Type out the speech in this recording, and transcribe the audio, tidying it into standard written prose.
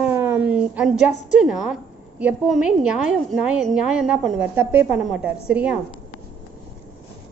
And ஜஸ்ட்டுனா எப்போவுமே நியாயம் தான் பண்ணுவார், தப்பே பண்ண மாட்டார், சரியா?